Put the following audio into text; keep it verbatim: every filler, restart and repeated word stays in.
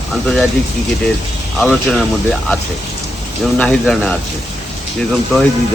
আন্তর্জাতিক ক্রিকেটের আলোচনার মধ্যে আছে, যেমন নাহিদ রানা আছে, যেরকম তৌহিদ।